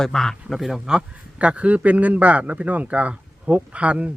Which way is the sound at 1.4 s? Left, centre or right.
Right.